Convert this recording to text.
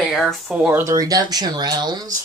For the redemption rounds.